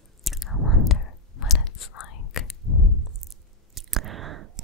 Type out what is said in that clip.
I wonder what it's like.